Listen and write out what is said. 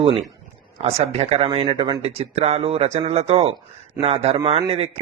అసభ్యకరమైనటువంటి చిత్రాలు రచనలతో నా ధర్మాన్ని.